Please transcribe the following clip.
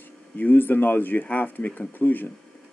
Use the knowledge you have to make conclusion.